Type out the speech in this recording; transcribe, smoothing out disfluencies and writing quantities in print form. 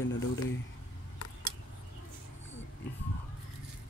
Ở đâu đây?